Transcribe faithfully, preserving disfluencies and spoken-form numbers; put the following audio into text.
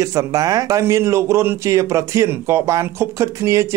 សន្តាដែលមានលោករុនជាប្រធានក៏បានខុបខិតគ្នា។